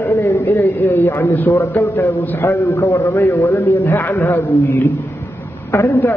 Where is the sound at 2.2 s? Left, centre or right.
Left.